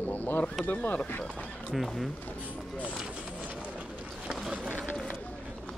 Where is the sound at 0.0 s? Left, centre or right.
Left.